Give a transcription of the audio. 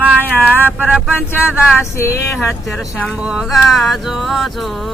ಮಾಯಾ ಪ್ರಪಂಚದಾಸಿ ಹತ್ತಿರ ಶಂಭೋಗ ಜೋ ಜೋ.